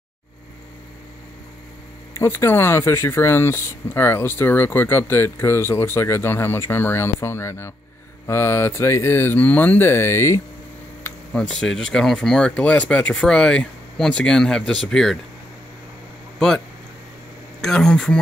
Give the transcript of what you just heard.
What's going on, fishy friends? Alright, let's do a real quick update because it looks like I don't have much memory on the phone right now. Today is Monday. Let's see, just got home from work. The last batch of fry, once again, have disappeared. But got home from